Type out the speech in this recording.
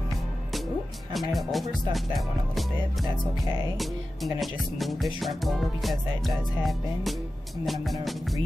Ooh, I might have overstuffed that one a little bit, but that's okay. I'm gonna just move the shrimp over because that does happen. And then I'm gonna